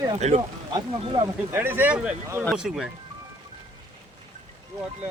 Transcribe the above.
Hello. Ready છે? કૌશિકભાઈ.